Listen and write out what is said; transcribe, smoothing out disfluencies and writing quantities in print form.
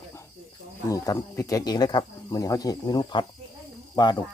นี่ตำพริกแกงเองเลยครับมื้อนี้เขาจะเฮ็ดเมนูผัด ปลาดุก